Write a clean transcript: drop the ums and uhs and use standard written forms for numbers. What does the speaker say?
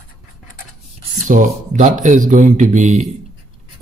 So that is going to be